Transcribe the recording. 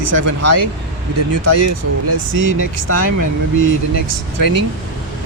7 high with the new tire. So let's see next time and maybe the next training.